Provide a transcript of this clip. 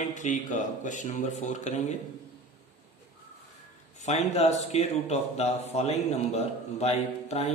3 का question number 4 करेंगे। Find the square root of the following number by prime.